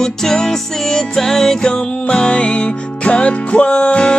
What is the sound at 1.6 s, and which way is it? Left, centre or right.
Music, left.